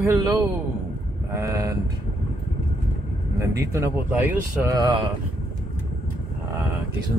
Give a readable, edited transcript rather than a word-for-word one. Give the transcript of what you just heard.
Hello! And nandito na po tayo sa Quezon.